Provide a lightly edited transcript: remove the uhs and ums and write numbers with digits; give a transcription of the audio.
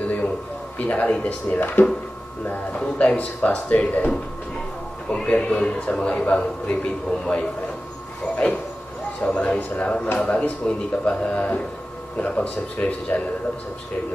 Ito yung pinaka-latest nila na 2 times faster than compared doon sa mga ibang prepaid home wifi. Okay? So maraming salamat, mga kabagis. Kung hindi ka pa nakapag-subscribe sa channel na ito, subscribe.